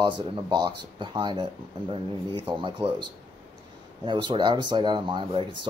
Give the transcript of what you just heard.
Closet in a box behind it and underneath all my clothes. And it was sort of out of sight, out of mind, but I could still